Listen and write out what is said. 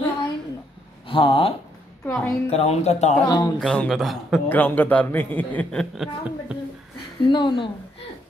हाँ, क्राउन का ताज। क्राउन का तार, क्राउन का तार नहीं। No no.